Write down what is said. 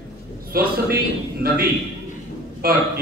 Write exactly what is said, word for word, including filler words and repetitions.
सरस्वती नदी पर।